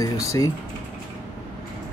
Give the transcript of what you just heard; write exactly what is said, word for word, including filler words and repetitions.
You see.